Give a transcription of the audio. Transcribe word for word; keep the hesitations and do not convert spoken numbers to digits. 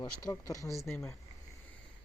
Ваш трактор з ними.